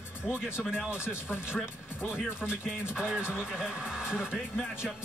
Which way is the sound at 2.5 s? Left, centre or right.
Centre.